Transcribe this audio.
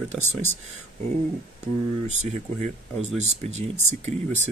Importações, ou por se recorrer aos dois expedientes, se cria o